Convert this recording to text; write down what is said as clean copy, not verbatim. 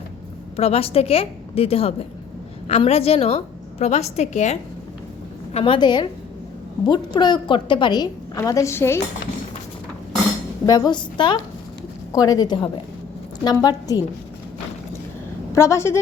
প্রবাস থেকে দিতে হবে। আমরা যেন প্রবাস থেকে আমাদের ভোট প্রয়োগ করতে পারি, আমাদের সেই ব্যবস্থা করে দিতে হবে। নাম্বার 3, প্রবাসীদের।